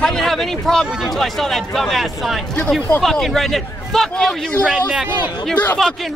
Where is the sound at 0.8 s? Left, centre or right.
Centre.